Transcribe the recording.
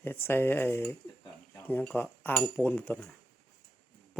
เฮ็ดใส่ไอ้ หยังก็อ่างปูนตัวนั้น